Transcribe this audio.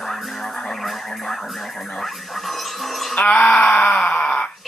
Oh no, oh no, oh no, oh no, oh no. Ah!